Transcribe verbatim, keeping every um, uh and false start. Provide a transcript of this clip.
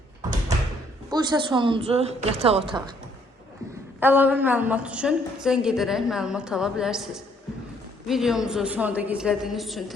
Bu isə sonuncu yataq otağı. Əlavə məlumat üçün zəng edərək məlumat ala bilərsiniz. Videomuzu sonradək izlədiyiniz üçün.